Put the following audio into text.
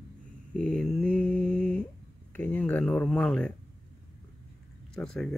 Ini kayaknya nggak normal ya. Ntar saya.